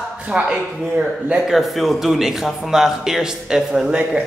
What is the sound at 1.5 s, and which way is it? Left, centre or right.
Speech, centre.